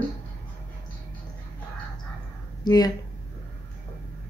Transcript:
يلا.